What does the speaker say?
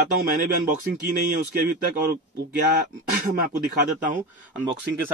हूँ, मैंने भी अनबॉक्सिंग की नहीं है उसकी अभी तक, और वो क्या मैं आपको दिखा देता हूँ अनबॉक्सिंग के साथ।